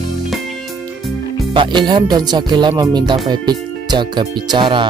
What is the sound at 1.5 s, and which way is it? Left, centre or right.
Speech, centre.